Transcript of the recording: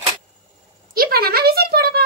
இப்போ நம்ம விசில் போட.